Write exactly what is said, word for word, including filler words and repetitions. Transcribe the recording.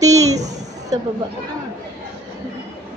Peace sa baba.